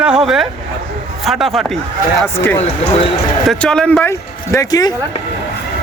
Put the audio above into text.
হবে ফাটাফাটি আজকে। তো চলেন ভাই দেখি।